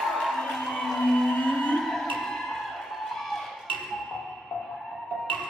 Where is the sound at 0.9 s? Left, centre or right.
Centre.